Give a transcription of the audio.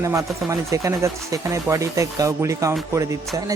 মারতেছে, মানে যেখানে যাচ্ছে সেখানে বডিতে গুলি কাউন্ট করে দিচ্ছে। এখানে।